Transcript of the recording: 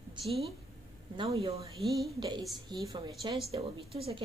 G. Now your he, that is he from your chest, that will be 2 seconds.